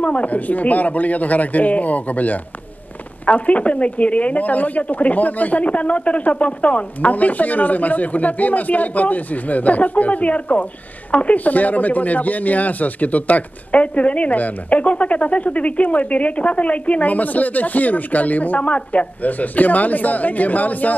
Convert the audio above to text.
Ευχαριστούμε πάρα πολύ για το χαρακτηρισμό, κοπελιά. Αφήστε με, κύριε, είναι τα λόγια του Χριστού, εκτός αν είστε ανώτερος από αυτόν. Μόνο χείρους δεν μας έχουν πει, μας το είπατε εσείς. Ναι, σας ακούμε διαρκώς. Αφήστε με. Χαίρομαι την ευγένειά σας και το τάκτ. Έτσι δεν είναι; Ναι. Εγώ θα καταθέσω τη δική μου εμπειρία και θα ήθελα εκεί να είμαι. Μας λέτε χείρους, καλή μου. Και μάλιστα.